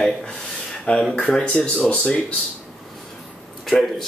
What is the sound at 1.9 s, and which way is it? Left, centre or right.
Speech, left.